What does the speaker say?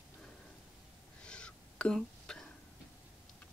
Scoop.